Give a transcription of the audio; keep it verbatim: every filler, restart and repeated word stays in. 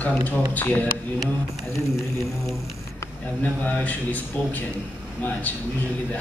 Come talk to you, you know. I didn't really know. I've never actually spoken much. I'm usually the